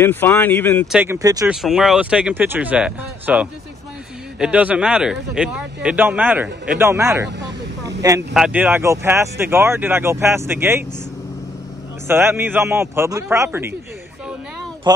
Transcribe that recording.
Been fine, even taking pictures from where I was taking pictures at. So it doesn't matter. It don't matter. It don't matter. And did I go past the guard? Did I go past the gates? So that means I'm on public property. So now.